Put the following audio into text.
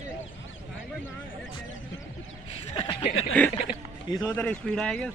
ये सोच रहे स्पीड आएगी।